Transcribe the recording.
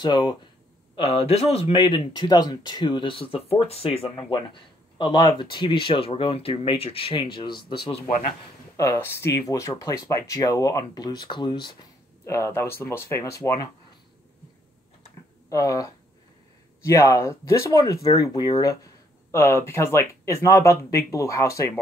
So, this was made in 2002. This is the fourth season when a lot of the TV shows were going through major changes. This was when Steve was replaced by Joe on Blue's Clues. That was the most famous one. Yeah, this one is very weird because, like, it's not about the Big Blue House anymore.